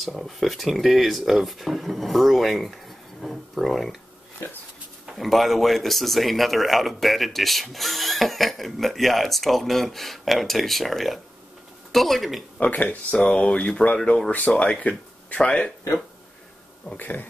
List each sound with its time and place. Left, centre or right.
0.0 s speech: centre
4.4 s speech: left
5.0 s speech: centre
12.5 s speech: left
16.9 s speech: left